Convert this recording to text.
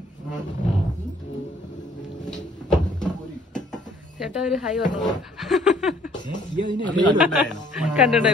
ചേട്ടാ ഒരു ഹൈ പറഞ്ഞു. കണ്ടിട്ടുണ്ടായിരുന്നു.